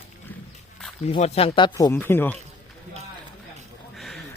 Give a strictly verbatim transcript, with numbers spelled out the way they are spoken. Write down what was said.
มีฮอดช่างตัดผมพี่น้อง